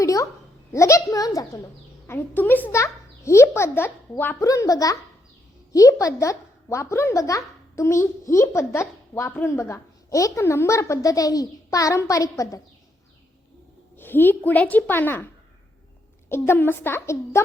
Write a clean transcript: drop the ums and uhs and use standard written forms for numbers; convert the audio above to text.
Video लगेच मिळून जातलो. आणि तुम्ही सुद्धा ही पद्धत वापरून बघा, ही पद्धत वापरून बघा, तुम्ही ही पद्धत वापरून बघा. एक नंबर पद्धत आहे ही, पारंपरिक पद्धत. ही कुड्याची पाना एकदम मस्त हा, एकदम.